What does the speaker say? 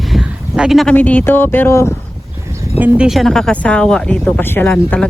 Lagi na kami dito pero hindi siya nakakasawa dito pasyalan talaga.